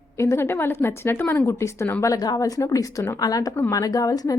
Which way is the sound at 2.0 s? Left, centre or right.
Left.